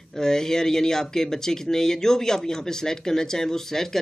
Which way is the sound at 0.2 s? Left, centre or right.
Centre.